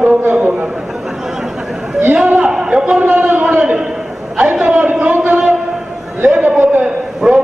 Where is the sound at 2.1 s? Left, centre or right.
Right.